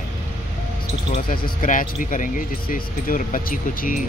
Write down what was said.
इसको थोड़ा सा ऐसे स्क्रैच भी करेंगे जिससे इसके जो बची कुची।